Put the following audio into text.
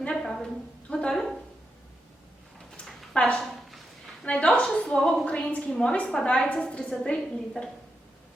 Неправильно. Готові? Перше. Найдовше слово в українській мові складається з 30 літер.